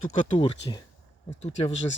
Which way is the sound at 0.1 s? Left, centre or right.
Centre.